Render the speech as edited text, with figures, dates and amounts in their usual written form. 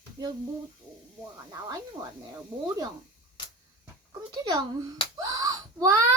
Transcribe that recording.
여기 뭐가 나와 있는 것 같네요. 모령, 꿈트령. 와!